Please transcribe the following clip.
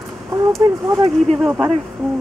Oh, Princess Waldorf gave you a little butterfly.